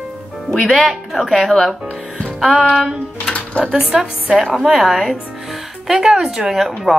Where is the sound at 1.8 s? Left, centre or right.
Centre.